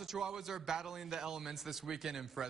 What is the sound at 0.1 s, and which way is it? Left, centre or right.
A man's voice, centre.